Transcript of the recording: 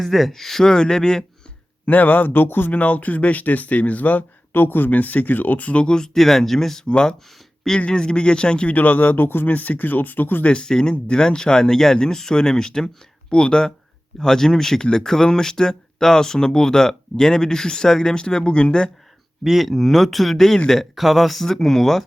Bizde şöyle bir ne var? 9605 desteğimiz var. 9839 direncimiz var. Bildiğiniz gibi geçenki videolarda 9839 desteğinin direnç haline geldiğini söylemiştim. Burada hacimli bir şekilde kırılmıştı. Daha sonra burada gene bir düşüş sergilemişti ve bugün de bir nötr değil de kararsızlık mumu var.